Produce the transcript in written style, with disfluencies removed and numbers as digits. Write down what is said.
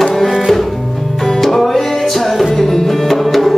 হয়েছে।